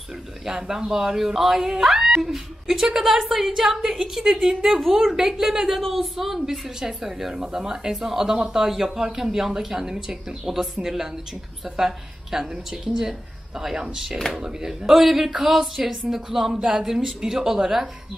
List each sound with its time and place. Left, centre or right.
0.5 s speech: centre
3.8 s speech: centre
14.3 s speech: centre